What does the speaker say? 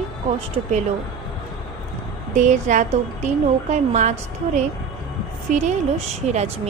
কষ্ট পেল। দের রাত অবধি নৌকায় মাছ ধরে ফিরে এলো সিরাজ।